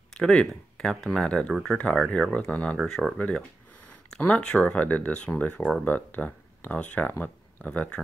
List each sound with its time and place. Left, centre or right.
0.1 s speech: centre
2.8 s speech: centre
3.2 s speech: centre